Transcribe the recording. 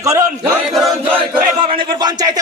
করুন, এই ভবানীপুর পঞ্চায়েতে।